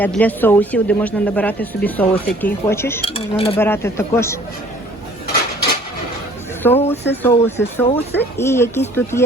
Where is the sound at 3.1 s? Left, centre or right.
Centre.